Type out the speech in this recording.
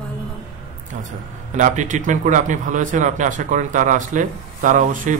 ভালো হবে। আচ্ছা, মানে আপনি ট্রিটমেন্ট করে আপনি ভালো হয়েছেন, আপনি আশা করেন তারা আসলে তারা অবশ্যই।